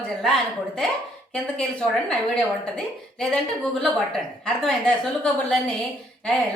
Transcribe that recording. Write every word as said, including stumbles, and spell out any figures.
జిల్లా అని కొడితే కిందకి వెళ్ళి చూడండి, నా వీడియో ఉంటుంది. లేదంటే గూగుల్లో కొట్టండి. అర్థమైందా? సొల్లు కబుర్లన్నీ.